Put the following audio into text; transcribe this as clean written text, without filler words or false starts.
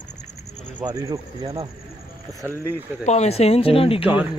अभी बारिश रुकती है ना, तसल्ली से। ਭਾਵੇਂ ਸਹਿਨ ਚ ਨਾ ਡਿੱਗੀ।